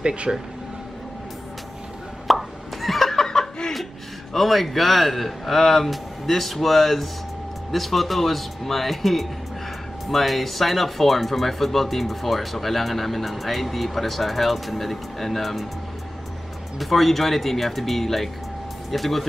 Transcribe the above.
Picture. Oh my God. This photo was my sign-up form for my football team before. So kailangan namin ng ID para sa health and medic, and before you join a team, you have to go.